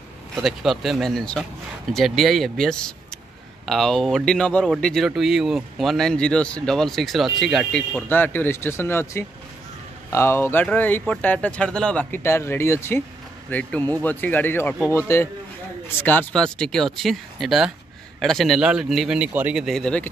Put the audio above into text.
ତ ଦେଖିପାରୁଥିବେ, ମେନ୍ ଜିନିଷ ZDI ABS ଆଉ OD number OD 02 E 19066ରେ ଅଛି। ଗାଡ଼ିଟି ଖୋର୍ଦ୍ଧା RTO ରେଜିଷ୍ଟ୍ରେସନରେ ଅଛି। ଆଉ ଗାଡ଼ିର ଏଇପଟ ଟାୟାରଟା ଛାଡ଼ିଦେଲା, ଆଉ ବାକି ଟାୟାର ରେଡ଼ି ଅଛି, ready to move ଅଛି। ଗାଡ଼ିରେ ଅଳ୍ପ ବହୁତ ସ୍କ୍ରାଚ୍ ଫାଚ୍ ଟିକେ ଅଛି। ଏଇଟା ସେ ନେଲା ବେଳେ ଡେଣ୍ଟିଂ ପେଣ୍ଟିଂ କରିକି ଦେଇଦେବେ।